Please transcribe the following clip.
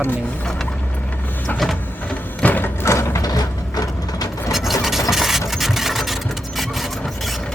หนึ่ง